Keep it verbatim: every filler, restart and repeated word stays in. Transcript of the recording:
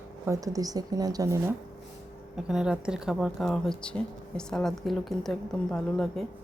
হয়তো দিছে কিনা জানি না। এখানে রাতের খাবার খাওয়া হচ্ছে। এই সালাদগুলো কিন্তু একদম ভালো লাগে।